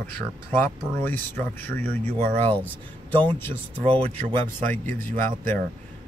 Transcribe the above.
Properly structure your URLs. Don't just throw what your website gives you out there.